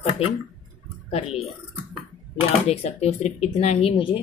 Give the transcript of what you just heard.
Cutting कर लिया। ये आप देख सकते हो, सिर्फ इतना ही मुझे।